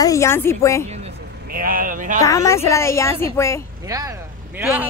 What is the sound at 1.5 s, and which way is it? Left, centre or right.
Speech, right.